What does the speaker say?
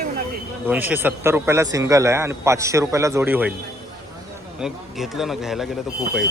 270 रुपयाला सिंगल आहे आणि 500 रुपयाला जोडी होईल. आणि घेतलं ना, घ्यायला गेलं तर खूप आहे.